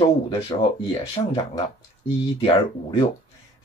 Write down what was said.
周五的时候也上涨了1.56。